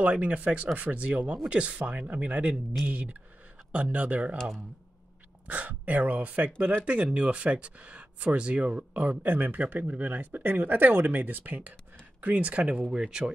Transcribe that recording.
Lightning effects are for ZO1, which is fine. I mean, I didn't need another arrow effect, but I think a new effect for Zeo or MMPR pink would have been nice. But anyways, I think I would have made this pink. Green's kind of a weird choice.